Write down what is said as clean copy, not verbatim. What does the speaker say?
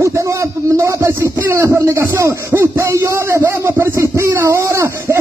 Usted no va a persistir en la fornicación. Usted y yo debemos persistir ahora.